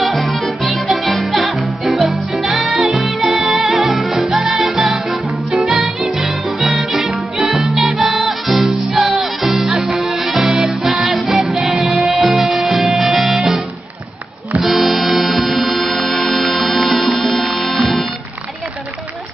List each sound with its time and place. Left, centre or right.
0.0 s music: centre
14.6 s music: centre